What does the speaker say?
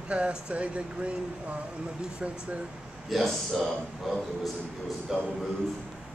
Pass to A.J. Green on the defense there. Yes, well, it was a double move.